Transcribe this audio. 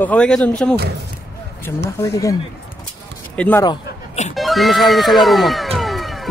Kaway ka dun, bisa mo. Bisa mo na, kaway ka dyan. Edmar, oh. Ano masasabi mo sa laro mo?